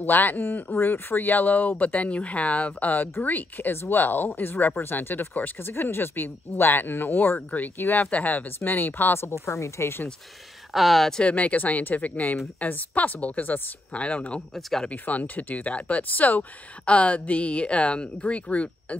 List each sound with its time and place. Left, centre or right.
0.0 s speech: left
10.7 s speech: centre
11.1 s speech: left
14.5 s speech: centre
14.9 s speech: left